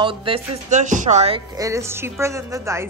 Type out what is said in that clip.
This is the Shark. It is cheaper than the Dyson.